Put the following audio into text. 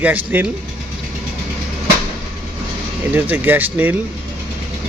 Gas নীল, এটি হচ্ছে gas নীল।